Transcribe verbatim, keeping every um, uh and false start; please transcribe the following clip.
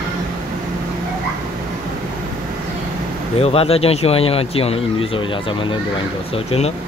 没有发在将喜欢养基隆的英语说一下，咱们的录完就收卷了。